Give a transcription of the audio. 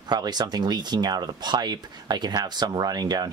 Probably something leaking out of the pipe. I can have some running down